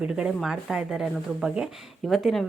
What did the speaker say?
ಬಿಡುಗಡೆ ಮಾಡ್ತಾ ಇದ್ದಾರೆ ಅನ್ನೋದ್ರ ಬಗ್ಗೆ ಇವತ್ತಿನ.